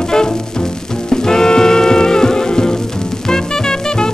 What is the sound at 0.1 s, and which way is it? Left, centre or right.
Music, left.